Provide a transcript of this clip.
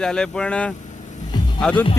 झालंय, पण अजून.